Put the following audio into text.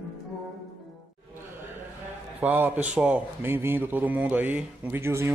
Fala pessoal, bem-vindo todo mundo aí. Um videozinho.